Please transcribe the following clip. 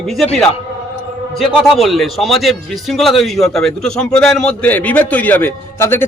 বিজেপিরা যে কথা বললে সমাজে বিশৃঙ্খলা তৈরি হতে হবে, দুটো সম্প্রদায়ের মধ্যে বিভেদ তৈরি হবে, তাদেরকে।